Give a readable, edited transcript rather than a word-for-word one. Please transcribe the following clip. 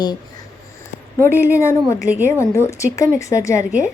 ನೋಡಿ, ಇಲ್ಲಿ ನಾನು ಮೊದಲಿಗೆ ಒಂದು ಚಿಕ್ಕ ಮಿಕ್ಸರ್ ಜಾರ್ಗೆ.